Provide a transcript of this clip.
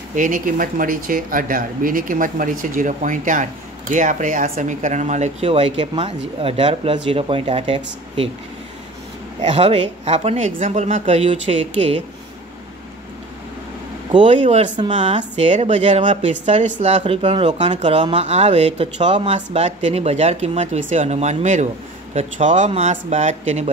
એની કિંમત મળી છે 18, બીની કિંમત મળી છે 0.8, જે આપણે આ સમીકરણમાં લખ્યું વાય કેપમાં 18 પ્લસ 0.8 એક્સ 1. હવે આપણને એક્ઝામ્પલમાં કહ્યું છે કે કોઈ વર્ષમાં શેર બજારમાં 45 લાખ રૂપિયાનું રોકાણ કરવામાં આવે તો 6 માસ બાદ તેની બજાર કિંમત વિશે અનુમાન મેળવો. તો 6 માસ બાદ તેની